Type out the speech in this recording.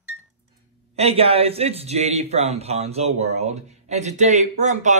Hey guys, it's JD from Ponzo World, and today we're